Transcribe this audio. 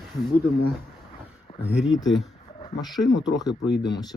Будемо гріти машину, трохи проїдемося.